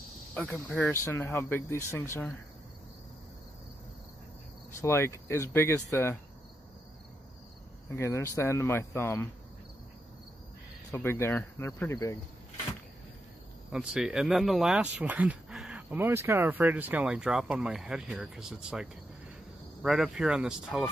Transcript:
A comparison to how big these things are. It's like as big as the... Okay, there's the end of my thumb. So big there. They're pretty big. Let's see. And then the last one, I'm always kind of afraid it's gonna like drop on my head here because it's like right up here on this telephone.